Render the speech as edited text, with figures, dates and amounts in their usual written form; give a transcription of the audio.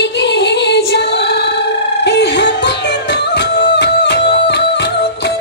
এই হাততে।